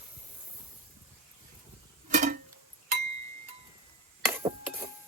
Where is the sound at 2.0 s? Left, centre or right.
Right.